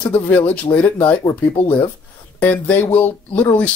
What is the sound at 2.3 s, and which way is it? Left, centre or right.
Speech, centre.